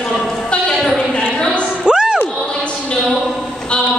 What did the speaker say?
Fuck Yeah Propane Fangirls. Woo! I'd like to know.